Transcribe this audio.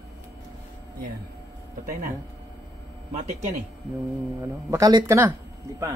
Yan. Patay na. Matik yan eh. Yung ano, baka late ka na. Hindi pa.